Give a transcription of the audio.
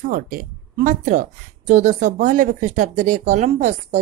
ଅଟେ। ମାତ୍ର 1492 ଖ୍ରୀଷ୍ଟାବ୍ଦରେ କଲମ୍ବସଙ୍କ।